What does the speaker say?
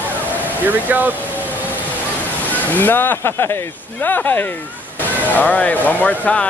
Here we go. Nice, nice. All right, one more time.